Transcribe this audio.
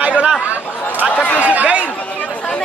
Idol ha. At championship game.